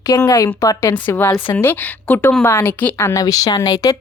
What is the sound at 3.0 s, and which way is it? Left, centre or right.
Speech, left.